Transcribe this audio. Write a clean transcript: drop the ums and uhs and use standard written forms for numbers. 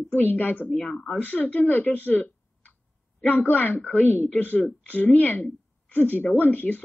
不应该怎么样，而是真的就是让个案可以就是直面自己的问题。